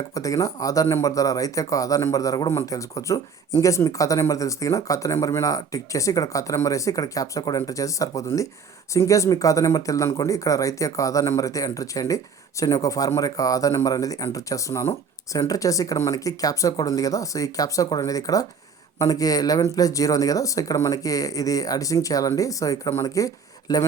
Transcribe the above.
లేకపోతే ఆధార్ నెంబర్ ద్వారా, రైతు యొక్క ఆధార్ నెంబర్ ద్వారా కూడా మనం తెలుసుకోవచ్చు. ఇన్కేస్ మీకు ఖాతా నెంబర్ తెలిస్తే ఖాతా నెంబర్ మీద టిక్ చేసి ఇక్కడ ఖాతా నెంబర్ వేసి ఇక్కడ captcha code enter చేసి సరిపోతుంది. So in case మీకు ఖాతా నెంబర్ తెలియదు అనుకోండి, ఇక్కడ రైతు యొక్క ఆధార్ నెంబర్ అయితే ఎంటర్ చేయండి. సో నేను ఒక ఫార్మర్ యొక్క ఆధార్ నెంబర్ అనేది ఎంటర్ చేస్తున్నాను. సో ఎంటర్ చేసి ఇక్కడ మనకి క్యాప్చా కోడ్ ఉంది కదా, సో ఈ క్యాప్చా కోడ్ అనేది ఇక్కడ మనకి 11 + 0 ఉంది కదా. సో ఇక్కడ మనకి ఇది అడిషన్ చేయాలండి. సో ఇక్కడ మనకి 11.